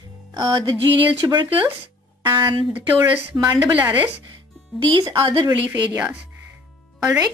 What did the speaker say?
The genial tubercles and the torus mandibularis, these are the relief areas. Alright,